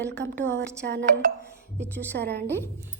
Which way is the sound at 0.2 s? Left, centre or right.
Right.